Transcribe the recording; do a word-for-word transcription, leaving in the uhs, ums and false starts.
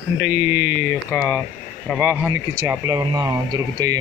అంటే ఈ యొక్క ప్రవాహానికి చేపలు ఏమన్నా దొరుకుతాయి.